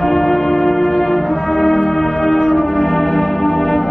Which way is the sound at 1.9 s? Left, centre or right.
Centre.